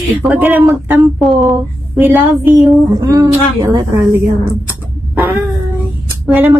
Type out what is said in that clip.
Huwag ka lang magtampo. We love you. See you later, alligator. Bye. Huwag ka lang.